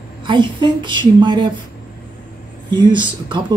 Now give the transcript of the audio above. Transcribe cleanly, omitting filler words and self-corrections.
I think she might have used a couple